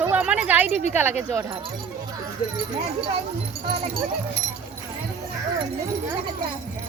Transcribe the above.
মানে যাইনি বিকাল আগে জ্বর হাত।